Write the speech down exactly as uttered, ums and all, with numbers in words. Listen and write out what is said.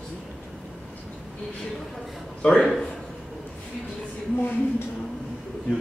Sorry? Monitor.